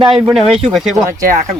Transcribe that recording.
આવી પણ હવે શું કરશે કો? તો આખા.